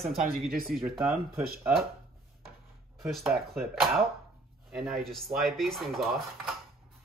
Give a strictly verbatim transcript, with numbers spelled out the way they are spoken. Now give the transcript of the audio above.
Sometimes you can just use your thumb, push up, push that clip out, and now you just slide these things off.